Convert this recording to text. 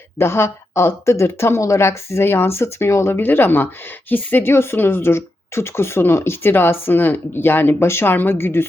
daha alttadır. Tam olarak size yansıtmıyor olabilir ama hissediyorsunuzdur tutkusunu, ihtirasını, yani başarma güdüsünü.